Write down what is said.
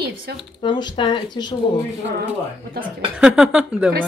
И все. Потому что тяжело. Вытаскивай. Давай.